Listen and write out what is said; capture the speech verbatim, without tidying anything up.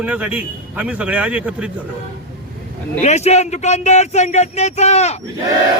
सोडण्यासाठी आम्ही सगळे आज एकत्रित झालो. रेशन दुकानदार संघटनेचा.